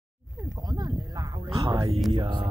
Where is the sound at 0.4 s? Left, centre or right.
Right.